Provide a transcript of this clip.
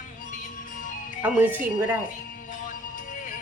เอามือชิมก็ได้